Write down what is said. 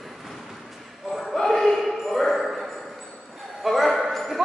Over. Over. Over. Good.